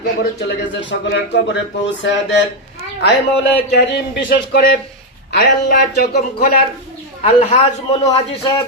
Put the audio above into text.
কবরে চলে গেছে সকলের কবরে পৌঁছে দেন। আয় মাওলা কারীম, বিশেষ করে আয় আল্লাহ চকম খোলার আলহাজ মনু হাজি সাহেব।